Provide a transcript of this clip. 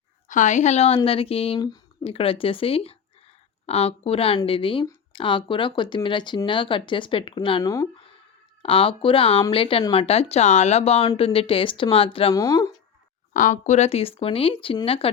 Hi hello అందరికీ. ఇక్కడ వచ్చేసి ఆకుకూర అండి. ఇది ఆకుకూర కొత్తిమీర చిన్నగా కట్ చేసి పెట్టుకున్నాను. ఆకుకూర ఆమ్లెట్ అనమాట, చాలా బాగుంటుంది టేస్ట్ మాత్రము. ఆకుకూర తీసుకొని చిన్న కట్.